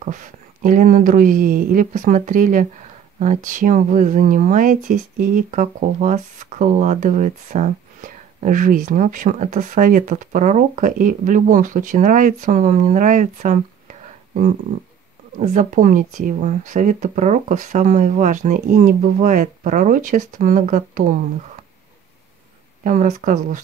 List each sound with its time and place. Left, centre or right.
0.0 s speech: right
15.3 s speech: right
22.8 s speech: right